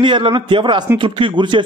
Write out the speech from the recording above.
సీనియర్లను తీవ్ర అసంతృప్తికి గురిచేస్తున్నారు.